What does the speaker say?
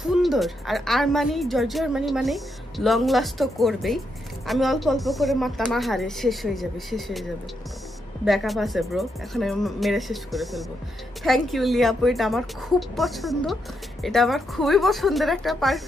সুন্দর। আর Armani, Giorgio Armani মানে long last তো করবেই। আমি অল্প অল্প করে মারতাম, আহারে শেষ হয়ে যাবে, শেষ হয়ে যাবে। ব্যাকআপ আছে ব্রো, এখন আমি মেরে শেষ করে ফেলবো। Thank you লিয়াপু, এটা আমার খুব পছন্দ, এটা আমার খুবই পছন্দের একটা পারফিউম।